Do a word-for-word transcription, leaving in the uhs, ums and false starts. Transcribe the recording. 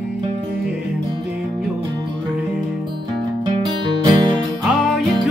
In your head? Are you